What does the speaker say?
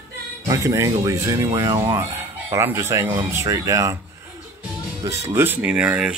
I can angle these any way I want, but I'm just angling them straight down. This listening area is